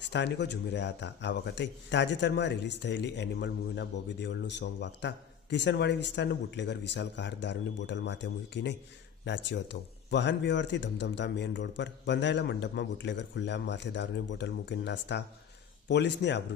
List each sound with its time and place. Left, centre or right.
0.1 s a man's voice: left